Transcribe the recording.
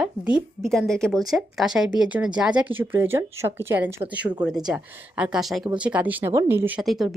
দীপ বিতানদেরকে বলছে কাঁসাইয়ের বিয়ের জন্য যা যা কিছু প্রয়োজন সব কিছু অ্যারেঞ্জ করতে শুরু করে দে যা। আর কাঁসাইকে বলছে কাঁদিস না বোন, নীলুর সাথেই তোর।